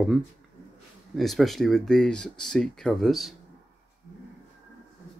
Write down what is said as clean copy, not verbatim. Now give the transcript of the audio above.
Modern, especially with these seat covers.